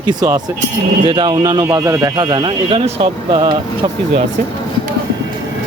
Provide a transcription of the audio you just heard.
কিছু আছে যেটা অন্যান্য বাজারে দেখা যায় না, এখানে সব কিছু আছে।